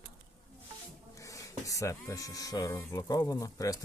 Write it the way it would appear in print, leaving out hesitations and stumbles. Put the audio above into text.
Все, пише, що розблоковано. Пристрій.